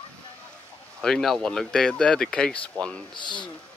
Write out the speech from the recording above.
I think that one, look, they're the case ones.